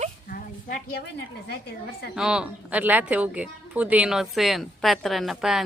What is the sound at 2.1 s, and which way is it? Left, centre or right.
A woman's voice, centre.